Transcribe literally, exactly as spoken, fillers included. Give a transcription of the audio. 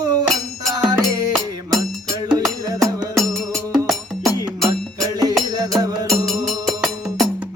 ಅಂತಾರೆ ಮಕ್ಕಳು ಇಲ್ಲದವರು, ಈ ಮಕ್ಕಳೇ ಇಲ್ಲದವರು.